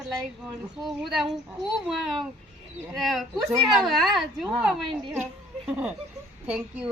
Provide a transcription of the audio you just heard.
લાગ્યો અને ખૂબ હું ખૂબ ખુશી હવે, હા, ઝૂમવા માંડી હવે. Thank you.